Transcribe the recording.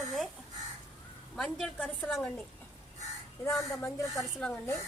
மஞ்சள் கரிசலாங்கண்ணி. இதான் அந்த மஞ்சள் கரிசலாங்கண்ணி.